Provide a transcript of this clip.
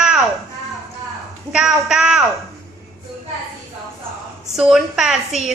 9 9 9 08422 084.